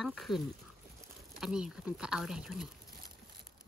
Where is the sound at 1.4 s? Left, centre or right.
Centre.